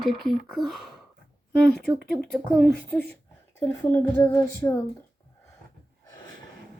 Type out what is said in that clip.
Dakika. Çok yüksek olmuştur. Telefonu biraz aşağı aldım.